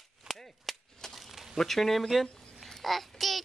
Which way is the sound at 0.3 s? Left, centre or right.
Centre.